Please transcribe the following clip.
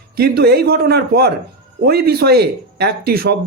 কিন্তু এই ঘটনার পর ওই বিষয়ে একটি শব্দ।